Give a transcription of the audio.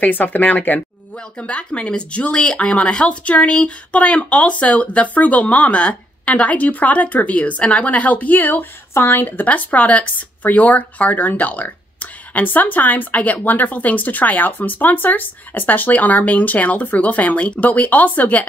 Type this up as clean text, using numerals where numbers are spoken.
Face off the mannequin. Welcome back. My name is Julie. I am on a health journey, but I am also the Frugal Mama, and I do product reviews, and I want to help you find the best products for your hard-earned dollar. And sometimes I get wonderful things to try out from sponsors, especially on our main channel, The Frugal Family, but we also get